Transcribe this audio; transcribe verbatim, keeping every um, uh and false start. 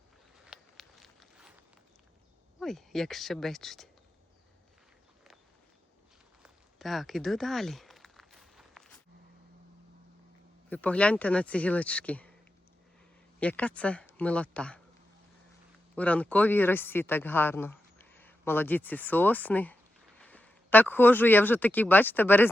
Ой, як щебечуть. Так, іду далі. Ви погляньте на ці гілочки. Яка це милота. У ранковій росі так гарно. Молоді ці сосни. Так ходжу, я вже такі, бачите, березня.